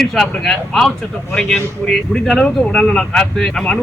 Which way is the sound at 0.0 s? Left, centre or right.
Centre.